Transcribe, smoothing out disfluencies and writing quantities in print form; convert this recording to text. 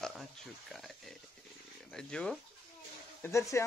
आ चुका है। राजू इधर से।